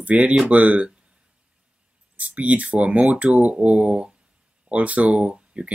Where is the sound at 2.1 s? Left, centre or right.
Right.